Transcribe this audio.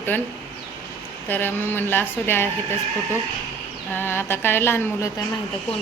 तर मी म्हणलं असू द्या इथंच फोटो. आता काय लहान मुलं तर नाही तर कोण.